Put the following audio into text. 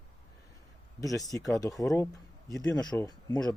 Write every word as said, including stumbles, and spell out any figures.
Дуже стійка до хвороб. Єдине, що може.